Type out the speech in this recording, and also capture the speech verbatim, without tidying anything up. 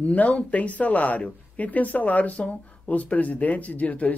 Não tem salário. Quem tem salário são os presidentes e diretores.